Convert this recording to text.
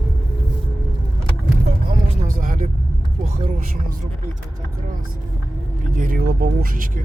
Ну, а можна взагалі по-хорошому зробити отак раз. Підігрів лобовушечки.